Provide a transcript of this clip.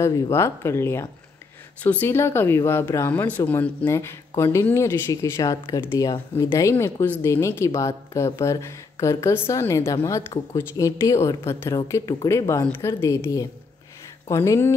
विवाह कर लिया। सुशीला का विवाह ब्राह्मण सुमंत ने कौंडिन्य ऋषि के साथ कर दिया। विदाई में कुछ देने की बात पर कर्कशा ने दामाद को कुछ ईंटें और पत्थरों के टुकड़े बांधकर दे दिए। कौंडिन्य।